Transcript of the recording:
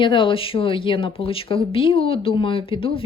Пам'ятала, що є на поличках біо, думаю, піду.